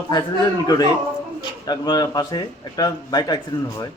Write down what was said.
Fire সার্ভিসের নিকটে তার পাশে একটা বাইক অ্যাক্সিডেন্ট হয়।